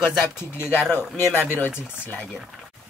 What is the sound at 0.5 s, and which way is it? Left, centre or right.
Speech, left.